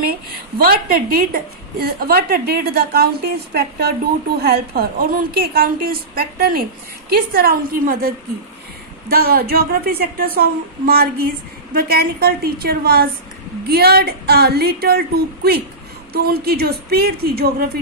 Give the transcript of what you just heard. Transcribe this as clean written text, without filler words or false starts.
में What did the county inspector do to help her? और उनके काउंटी inspector ने किस तरह उनकी मदद की? The geography sector of Margie's mechanical teacher was geared little too quick. तो उनकी जो स्पीड थी ज्योग्राफी।